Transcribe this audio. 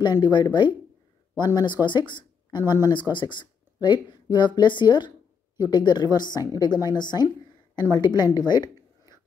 And divide by 1 minus cos x and 1 minus cos x, right? You have plus here, you take the reverse sign, you take the minus sign and multiply and divide.